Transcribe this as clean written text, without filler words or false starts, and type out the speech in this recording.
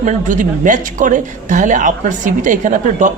যদি ম্যাচ করে, তাহলে আপনার সিভিটা এখানে আপনি ড্রপ।